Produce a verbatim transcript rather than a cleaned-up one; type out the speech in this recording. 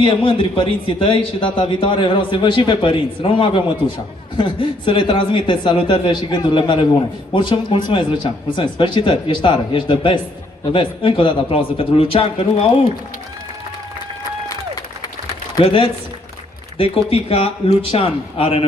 Fie mândri părinții tăi și data viitoare vreau să-i văd și pe părinți, nu numai pe mătușa. Să le transmiteți salutările și gândurile mele bune. Mulțumesc, Lucian, mulțumesc, felicitări, ești tare, ești the best, the best. Încă o dată aplauze pentru Lucian, că nu mă aud. Vedeți? De copii ca Lucian are nevoie.